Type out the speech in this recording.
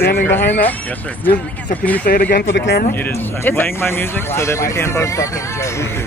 Standing behind that? Yes, sir. So can you say it again for the camera? It is. I'm playing my music so that we can post it.